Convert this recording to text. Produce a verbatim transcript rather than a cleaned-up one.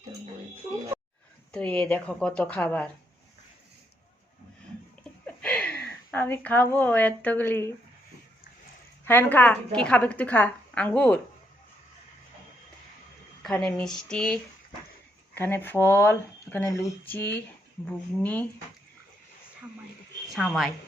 তো এ দেখো কত খাবার, আমি খাবো এতগুলি। হ্যাঁ খা, কি খাবে তুই খা। আঙ্গুর, এখানে মিষ্টি, এখানে ফল, এখানে লুচি, ঘুগনি, সামাই।